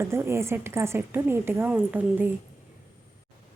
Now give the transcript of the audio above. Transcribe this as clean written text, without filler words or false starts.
ఏ సెట్కి ఆ సెట్ నీట్గా ఉంటుంది.